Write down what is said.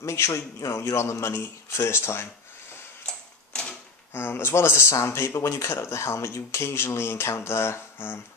Make sure you're on the money first time. As well as the sandpaper, when you cut out the helmet, you occasionally encounter